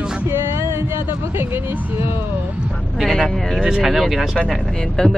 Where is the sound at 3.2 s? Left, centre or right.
Centre.